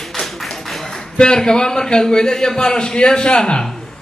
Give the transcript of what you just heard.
Beerkabaa markaad weyda iyo baalashka yeeshaaha.